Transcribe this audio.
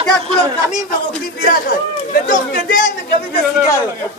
כולם קמים ורוקדים ביחד, ותוך כדי הם מקבלים את הסיגריות.